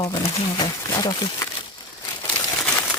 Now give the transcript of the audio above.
ไปนะ เอาไป เอาดอกนี้